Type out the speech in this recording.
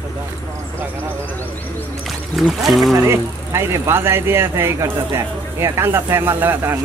High রে, বাজাই দিয়ে এই করতেছে, এ কান্দা থেকে মারলে।